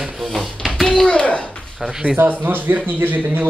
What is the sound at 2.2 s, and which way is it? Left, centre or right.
Speech, right.